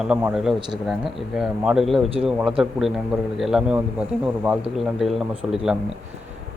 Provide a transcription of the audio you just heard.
நல்ல மாடுகளை வச்சுருக்கிறாங்க. இந்த மாடுகளை வச்சு வளர்த்தக்கூடிய நண்பர்களுக்கு எல்லாமே வந்து பார்த்திங்கன்னா ஒரு வாழ்த்துக்கள், நன்றிகள் நம்ம சொல்லிக்கலாமுங்க.